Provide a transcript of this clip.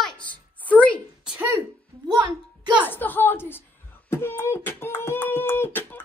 Right, 3, 2, 1, go. This is the hardest.